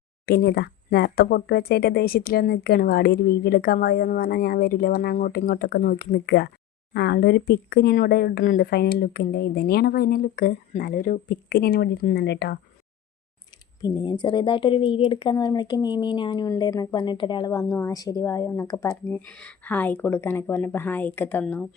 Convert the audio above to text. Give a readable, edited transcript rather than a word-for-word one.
പിന്നെ ഇതാ നേരത്തെ പൊട്ട് വെച്ചതിന്റെ ദേഷ്യത്തിൽ വന്ന് നിൽക്കുകയാണ്. വാടി ഒരു വീഡിയോ എടുക്കാൻ വായോ എന്ന് പറഞ്ഞാൽ ഞാൻ വരില്ല പറഞ്ഞാൽ അങ്ങോട്ടും ഇങ്ങോട്ടൊക്കെ നോക്കി നിൽക്കുക. ആളുടെ ഒരു പിക്ക് ഞാനിവിടെ ഇടുന്നുണ്ട് ഫൈനൽ ലുക്കിന്റെ. ഇതുതന്നെയാണ് ഫൈനൽ ലുക്ക്, എന്നാലൊരു പിക്ക് ഞാനിവിടെ ഇടുന്നുണ്ട് കേട്ടോ. പിന്നെ ഞാൻ ചെറിയതായിട്ടൊരു വീഡിയോ എടുക്കാമെന്ന് പറയുമ്പോഴേക്കും മേമേ ഞാനും ഉണ്ട് എന്നൊക്കെ പറഞ്ഞിട്ട് ഒരാൾ വന്നു. ആ ശരി വായോ എന്നൊക്കെ പറഞ്ഞ് ഹായ് കൊടുക്കാനൊക്കെ പറഞ്ഞപ്പോൾ ഹായ് ഒക്കെ തന്നു.